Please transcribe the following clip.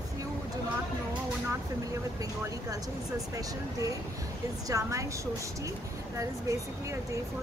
If you do not know or not familiar with Bengali culture, it's a special day. It's Jamai Shoshti. That is basically a day for